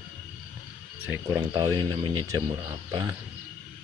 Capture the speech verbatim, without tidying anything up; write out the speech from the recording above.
Saya kurang tahu ini namanya jamur apa.